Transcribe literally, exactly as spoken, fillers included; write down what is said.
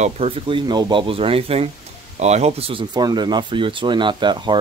Out perfectly, no bubbles or anything. Uh, I hope this was informative enough for you. It's really not that hard.